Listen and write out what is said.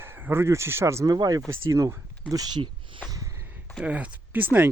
Родючий шар змиваю постійно дощі. Пісненько.